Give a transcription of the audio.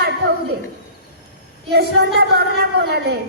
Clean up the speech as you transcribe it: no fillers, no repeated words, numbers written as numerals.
आठवू दे. यशवंता, बघ ना कोण आले.